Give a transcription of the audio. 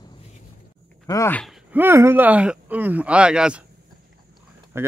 All right, guys.